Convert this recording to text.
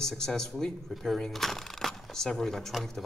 Successfully repairing several electronic devices.